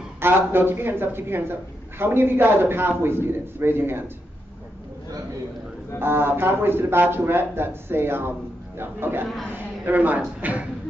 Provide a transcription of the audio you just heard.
No, keep your hands up, keep your hands up. How many of you guys are Pathway students? Raise your hand. Pathways to the Bachelorette, that's a, no, okay. Never mind.